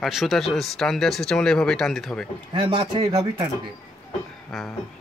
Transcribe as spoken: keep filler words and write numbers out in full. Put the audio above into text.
আর সুতার টান দেওয়ার সিস্টেম হলে এভাবেই টান দিতে হবে। হ্যাঁ, মাছে এইভাবেই টানবে। হ্যাঁ।